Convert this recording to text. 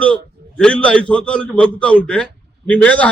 జైల్లో 5 సంవత్సరాల నుంచి మగ్గుతా ఉంటే నీ మీద.